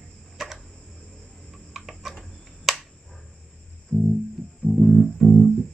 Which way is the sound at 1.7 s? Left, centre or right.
Centre.